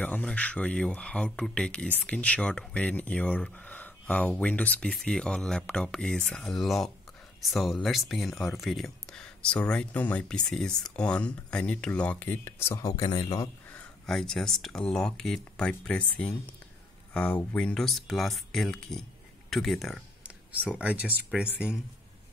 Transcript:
I'm gonna show you how to take a screenshot when your Windows PC or laptop is locked. So let's begin our video. So right now my PC is on, I need to lock it. So how can I lock? I just lock it by pressing Windows plus L key together. So I just pressing.